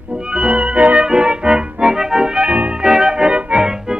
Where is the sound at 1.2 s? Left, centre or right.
Right.